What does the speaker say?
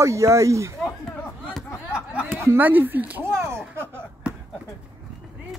Aïe aïe. Magnifique. Wow.